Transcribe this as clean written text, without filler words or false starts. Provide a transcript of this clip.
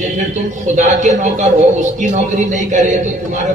फिर तुम खुदा के नौकर हो, उसकी नौकरी नहीं करे तो तुम्हारे।